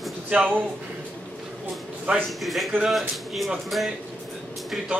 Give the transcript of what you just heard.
Като цяло от 23 декара имахме 3 тона.